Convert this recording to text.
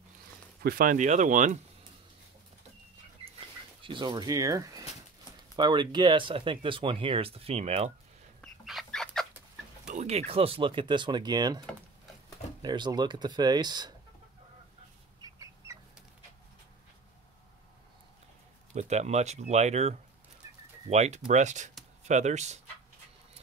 If we find the other one, she's over here. If I were to guess, I think this one here is the female. But we'll get a close look at this one again. There's a look at the face. With that much lighter white breast feathers.